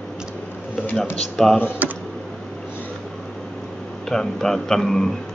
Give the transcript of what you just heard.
Dengan start dan button.